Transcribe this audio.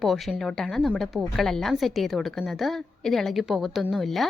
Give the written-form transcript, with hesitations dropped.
പോർഷനിലോട്ടാണ് നമ്മുടെ പൂക്കളെല്ലാം സെറ്റ് ചെയ്ത് കൊടുക്കുന്നത്. ഇത് ഇളകി പോകത്തൊന്നുമില്ല.